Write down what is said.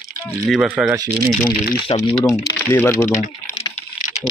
लेबारफ्रा गासिबो नै दंजोबो, स्टाफनिबो दं, लेबारबो दं।